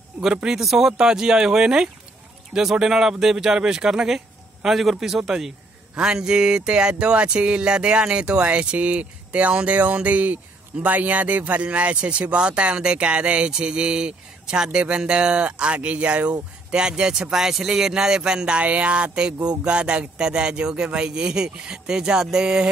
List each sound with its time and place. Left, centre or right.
0.3 s speech: right
0.6 s a man's voice: centre
18.6 s speech: right